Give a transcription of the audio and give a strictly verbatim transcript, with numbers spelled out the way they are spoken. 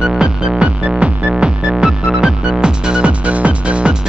(no speech)